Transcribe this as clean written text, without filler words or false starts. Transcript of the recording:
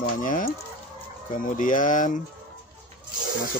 Semuanya. Kemudian masuk.